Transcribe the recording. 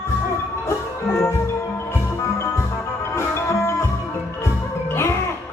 แน่